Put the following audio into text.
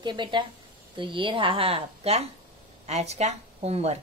Okay बेटा, तो ये रहा आपका आज का होमवर्क।